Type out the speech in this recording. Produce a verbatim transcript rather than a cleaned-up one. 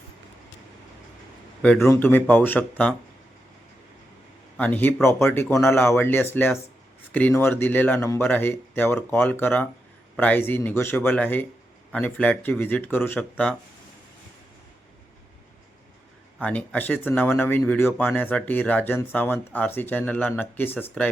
Bedroom तुम्ही पाहू शकता. आणि ही प्रॉपर्टी कोणाला आवडली असल्यास स्क्रीनवर दिलेला नंबर आहे, त्यावर कॉल करा. प्राईज ही निगोशिएबल आहे आणि फ्लॅटची व्हिजिट करू शकता. आणि असेच नवनवीन व्हिडिओ पाहण्यासाठी राजन सावंत आर सी चॅनलला नक्की सबस्क्राईब.